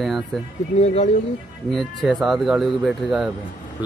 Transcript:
यहाँ से। कितनी एक गाड़ी होगी? ये 6-7 गाड़ियों की बैटरी गायब है।